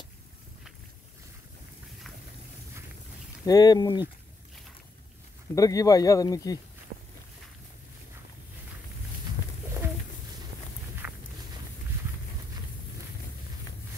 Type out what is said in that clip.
ए मुन्नी, डर गई भाई यार मिकी।